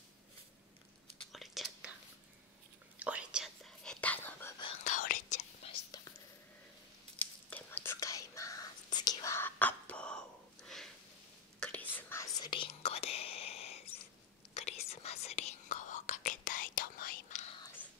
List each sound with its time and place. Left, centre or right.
1.3 s whispering: centre
3.0 s whispering: centre
4.6 s whispering: left
4.9 s whispering: left
5.7 s whispering: centre
7.4 s whispering: centre
11.9 s whispering: centre; by 17.6 s left